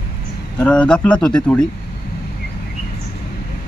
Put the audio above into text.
तर गफलत होते थोडी.